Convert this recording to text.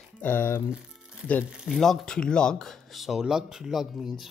The log to log, so log to log means